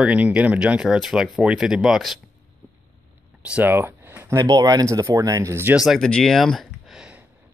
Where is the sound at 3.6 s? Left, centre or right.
Right.